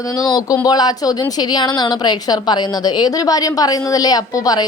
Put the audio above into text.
നിന്ന് നോക്കുമ്പോൾ ആ ചോദ്യം ശരിയാണെന്നാണ് പ്രേക്ഷകർ പറയുന്നത്. ഏതൊരു ഭാര്യയും പറയുന്നതല്ലേ അപ്പു.